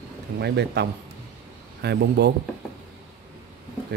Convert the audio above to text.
Thang máy bê tông 244.